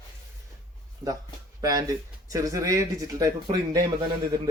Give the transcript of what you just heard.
ഇതാ പാന്റ് ചെറിയ ചെറിയ digital type print ചെയ്യുമ്പോൾ തന്നെ എന്ത് ചെയ്തിട്ടുണ്ട്?